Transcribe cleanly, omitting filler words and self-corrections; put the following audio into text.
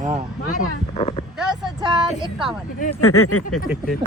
મારા 10,051.